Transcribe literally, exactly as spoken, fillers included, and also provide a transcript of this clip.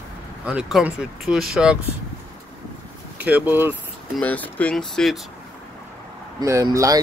And it comes with two shocks, cables, spring seats, um, light.